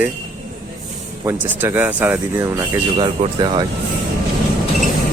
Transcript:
50 টাকা সারাদিনে ওনাকে জোগাড় করতে হয়।